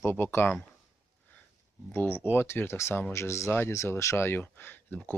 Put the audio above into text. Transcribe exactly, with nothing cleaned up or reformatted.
По бокам був отвір, так само вже ззаді залишаю.